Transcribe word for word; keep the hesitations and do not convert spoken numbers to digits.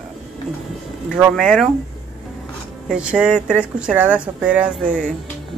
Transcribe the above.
Romero. Le eché tres cucharadas soperas de,